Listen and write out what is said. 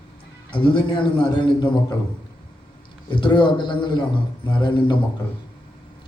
അതുതന്നെയാണ് നാരായണന്റെ മക്കളും. എത്രയോ അകലങ്ങളിലാണ് നാരായണന്റെ മക്കൾ.